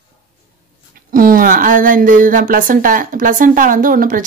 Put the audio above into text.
அதுதான் இந்த இதுதான் பிளசண்டா. பிளசண்டா வந்து ஒன்றும் பிரச்சனை.